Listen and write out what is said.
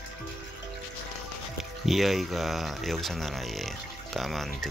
이 아이가 여기서 난 아이예요. 까만 등.